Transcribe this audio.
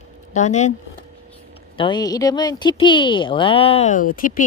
너는? 너의 이름은 티피. 와우, 티피.